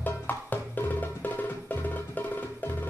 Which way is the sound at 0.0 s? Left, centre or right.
Left.